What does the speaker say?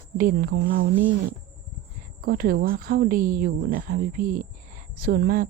เด่นของเรานี่ ก็ถือว่าเข้าดีอยู่นะคะพี่ๆส่วนมาก